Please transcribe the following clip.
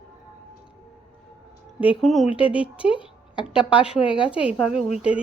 দেখুন উল্টে দিচ্ছি, একটা পাশ হয়ে গেছে, এইভাবে উল্টে।